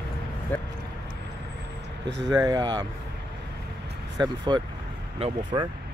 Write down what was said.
This is a 7-foot noble fir.